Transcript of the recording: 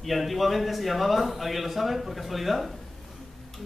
Y antiguamente se llamaba, ¿alguien lo sabe por casualidad?